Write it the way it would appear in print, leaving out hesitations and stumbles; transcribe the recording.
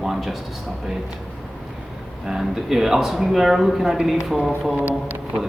One just to stop it. And also we were looking, I believe, for the